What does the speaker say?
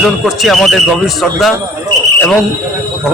করছি আমাদের গভীর শ্রদ্ধা এবং।